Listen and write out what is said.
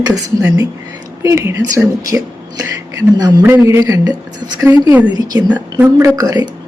ദിവസം തന്നെ വീഡിയോ ഇടാൻ ശ്രമിക്കുക. കാരണം നമ്മുടെ വീഡിയോ കണ്ട് സബ്സ്ക്രൈബ് ചെയ്തിരിക്കുന്ന നമ്മുടെ കുറേ